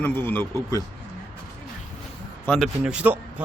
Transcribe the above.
부분 없고요. 반대편 역시도.